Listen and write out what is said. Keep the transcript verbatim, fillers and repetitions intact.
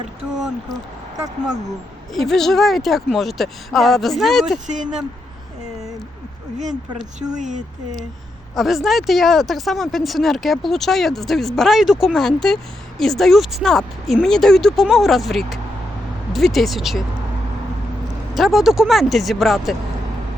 Картонку, как могу. І виживаєте, як можете. А ви знаєте, Живу з сином, е, він працює. е, а ви знаєте, я так само пенсіонерка, я получаю, я здаю- збираю документи і здаю в ЦНАП. І мені дають допомогу раз в рік. Дві тисячі. Треба документи зібрати.